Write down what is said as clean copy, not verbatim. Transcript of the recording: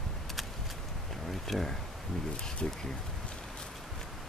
It's right there. Let me get a stick here.